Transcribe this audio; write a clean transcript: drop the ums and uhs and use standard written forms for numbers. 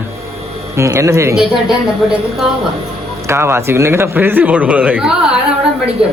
என்ன செய்றீங்க? சட்டை அந்த போட்டுக்கு காவாசி. காவாசி இன்னைக்கு தான் பெருசு போட்டு போல இருக்கு. அதான் உடம்பு படிக்கும்.